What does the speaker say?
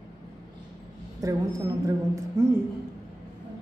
¿Pregunto o no pregunto?